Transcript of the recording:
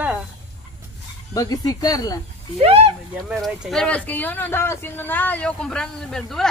Va que sí, Carla. Sí, ya me lo echa. Pero es que yo no andaba haciendo nada, yo comprando mis verduras.